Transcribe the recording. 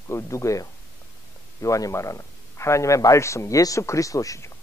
그 누구예요? 요한이 말하는 하나님의 말씀, 예수 그리스도시죠.